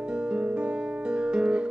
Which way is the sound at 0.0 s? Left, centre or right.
Right.